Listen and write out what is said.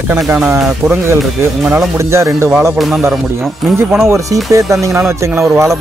கணக்கான குரங்குகள் இருக்குது. உங்களால் முடிஞ்சால் 2 வாழைப்பழம் தான் தர முடியும். மிஞ்சி போனால் ஒரு சீப்பே தந்தீங்கனாலும் வச்சுங்களேன், ஒரு வாழை.